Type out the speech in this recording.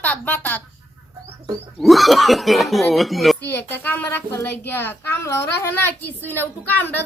মাতাত একটা কাম রাখবা লাগিয়া কামলাও রাখে না কিছুই না, একটু কামটা।